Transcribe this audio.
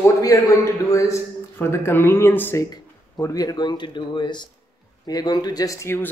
What we are going to do is, for the convenience sake, what we are going to do is, we are going to just use